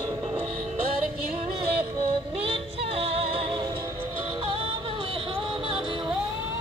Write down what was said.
But if you really hold me tight, all the way home I'll be.